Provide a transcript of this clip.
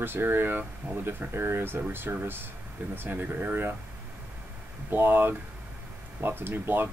Area, all the different areas that we service in the San Diego area. Blog, lots of new blog.